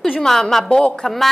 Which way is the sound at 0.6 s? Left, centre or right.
Left.